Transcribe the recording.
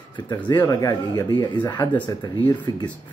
في التغذية الراجعة الإيجابية إذا حدث تغيير في الجسم.